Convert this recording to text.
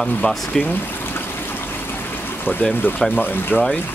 Sunbasking for them to climb up and dry.